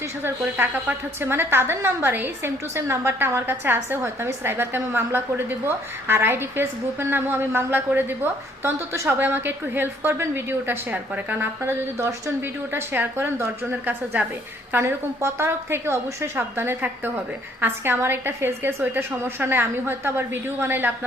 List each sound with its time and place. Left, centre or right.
0.2 s a woman's voice: right
11.3 s a woman's voice: right